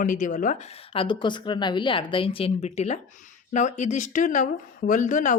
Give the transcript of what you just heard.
ಕೊಂಡಿದ್ದೀವಲ್ವ, ಅದಕ್ಕೋಸ್ಕರ ನಾವಿಲ್ಲಿ ಅರ್ಧ ಇಂಚ್ ಏನು ಬಿಟ್ಟಿಲ್ಲ. ನಾವು ಇದಿಷ್ಟು ನಾವು ಹೊಲ್ದು ನಾವು.